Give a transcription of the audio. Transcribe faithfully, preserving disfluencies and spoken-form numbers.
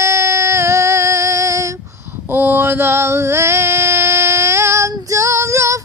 O'er the land of the